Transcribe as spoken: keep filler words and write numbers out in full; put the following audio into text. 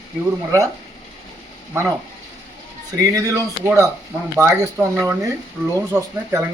Pure Murrah. మనం Srinidhi loans కూడా మనం బాగా ఇస్తూ ఉన్నామండి. లోన్స్ వస్తున్నాయి తెలంగాణ.